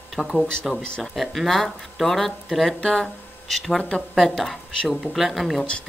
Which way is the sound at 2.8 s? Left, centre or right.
Centre.